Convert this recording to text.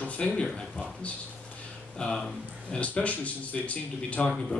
Failure hypothesis. And especially since they seem to be talking about